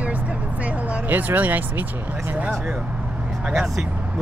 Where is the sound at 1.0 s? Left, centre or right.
Right.